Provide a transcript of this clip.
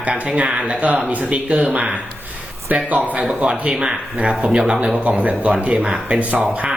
การใช้งานแล้วก็มีสติกเกอร์มา แต่กล่องใส่อุปกรณ์เท่มากนะครับ ผมยอมรับเลยว่ากล่องใส่อุปกรณ์เท่มาก เป็นซองผ้า